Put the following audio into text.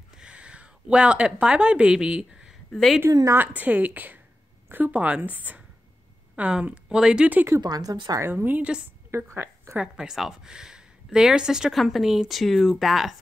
Well, at buybuy BABY, they do not take coupons. Well, they do take coupons. I'm sorry. Let me just correct myself. They are sister company to Bath.